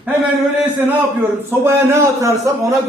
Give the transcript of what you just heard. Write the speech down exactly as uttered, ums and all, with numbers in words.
Hemen öyleyse ne yapıyorum? Sobaya ne atarsam ona